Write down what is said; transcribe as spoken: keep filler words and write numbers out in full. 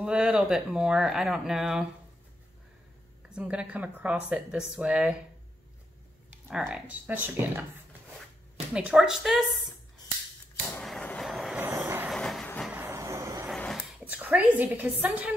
A little bit more, I don't know, because I'm gonna come across it this way. All right, that should be enough. Let me torch this. It's crazy because sometimes